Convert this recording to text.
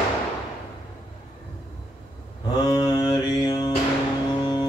Hari.